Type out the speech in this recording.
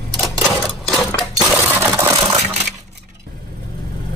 (no speech)